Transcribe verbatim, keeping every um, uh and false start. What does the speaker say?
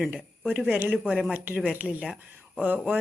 ഉണ്ട്. ഒരു വിരൽ പോലെ മറ്റൊരു വിരലില്ല.